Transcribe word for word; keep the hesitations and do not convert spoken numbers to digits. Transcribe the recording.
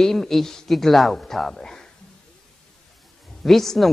Ich geglaubt habe. Wissen und